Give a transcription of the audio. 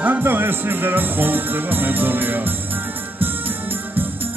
ამიტომ ეს სიმღერაც მოუხდება მე მგონია.